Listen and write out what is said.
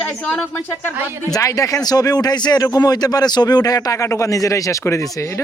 যাই দেখেন ছবি উঠাইছে, এরকম হইতে পারে, ছবি উঠাইয়া টাকা টোকা নিজেরাই শেষ করে দিছে। এটা।